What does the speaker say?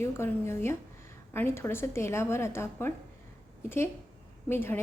करून घेऊया आणि थोडंसं तेलावर आता आपण इथे मी धणे.